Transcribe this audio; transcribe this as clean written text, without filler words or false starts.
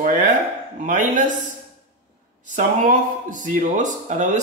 Square minus sum of zeros, அதாவது.